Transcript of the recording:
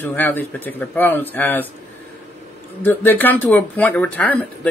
Who have these particular problems as they come to a point of retirement.